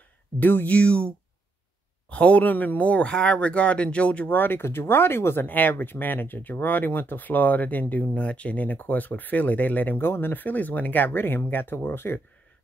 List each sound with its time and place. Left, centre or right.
0.4 s speech: left
0.7 s speech: centre
4.3 s speech: left